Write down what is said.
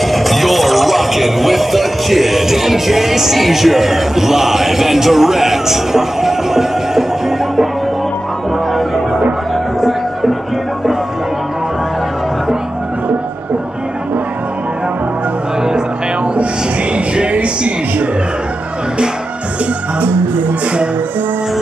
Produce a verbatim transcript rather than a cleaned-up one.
You're rocking with the kid, D J Seizure, live and direct. D J Seizure. I'm getting so.